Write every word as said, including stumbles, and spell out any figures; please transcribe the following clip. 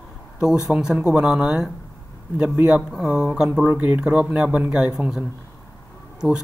तो उस फंक्शन को बनाना है। जब भी आप कंट्रोलर क्रिएट करो अपने आप बन के आए फंक्शन, तो उस।